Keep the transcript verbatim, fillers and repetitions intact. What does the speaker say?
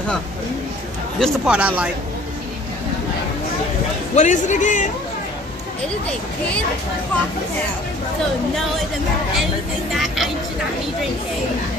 Huh. This is the part I like. What is it again? It is a kid cocktail. So no, it doesn't have anything that I should not be drinking.